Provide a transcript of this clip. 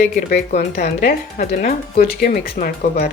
ಇರಬೇಕು ಅಂತ ಅಂದರೆ ಅದನ್ನು ಗೊಜ್ಜಿಗೆ ಮಿಕ್ಸ್ ಮಾಡ್ಕೋಬಾರ್ದು.